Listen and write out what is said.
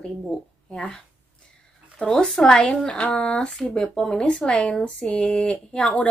Ribu ya. Terus selain si BPOM ini, selain si yang udah